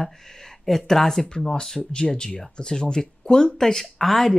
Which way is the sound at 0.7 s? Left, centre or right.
Centre.